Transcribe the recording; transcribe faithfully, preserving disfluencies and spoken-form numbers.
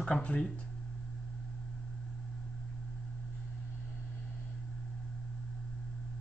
To complete.